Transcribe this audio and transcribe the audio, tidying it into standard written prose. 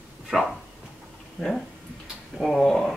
Fram. Ja. Og